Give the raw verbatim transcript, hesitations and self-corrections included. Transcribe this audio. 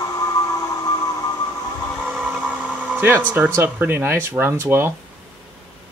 So yeah, it starts up pretty nice, runs well.